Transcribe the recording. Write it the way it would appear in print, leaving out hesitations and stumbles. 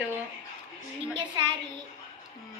ನಿಂಗೆ ಸ್ಯಾರಿ.